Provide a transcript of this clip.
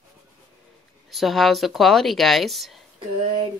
So how's the quality, guys? Good.